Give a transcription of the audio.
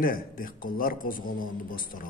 Dehqonlar qo'zg'olonini bostira.